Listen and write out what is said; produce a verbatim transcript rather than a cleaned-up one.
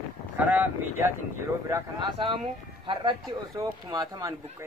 Karaa miidiyaatiin yeroo biraa kan haasa'amu har'atti osoo kumaatamaan buqqa'e.